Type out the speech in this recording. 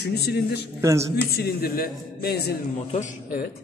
Üçüncü silindir. Benzin. 3 silindirli benzinli motor. Evet.